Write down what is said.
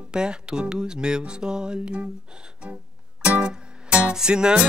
Perto dos meus olhos. Se não.